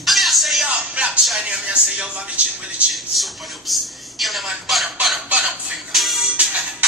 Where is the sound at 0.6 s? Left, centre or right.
Centre.